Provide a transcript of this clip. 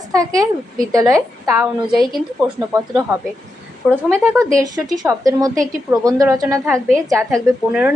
থাকে বিদ্যালয়ে তা অনুযায়ী কিন্তু প্রশ্নপত্র হবে। প্রথমে দেখো 150টি শব্দের মধ্যে একটি প্রবন্ধ রচনা থাকবে, যা থাকবে 15।